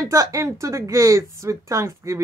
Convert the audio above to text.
Enter into the gates with thanksgiving.